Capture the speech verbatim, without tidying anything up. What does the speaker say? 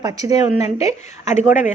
పచ్చిదే ఉందంటే అది కూడా.